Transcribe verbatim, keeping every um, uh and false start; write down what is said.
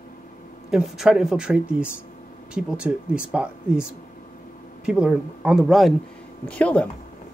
inf- try to infiltrate these people to these spot these people that are on the run and kill them.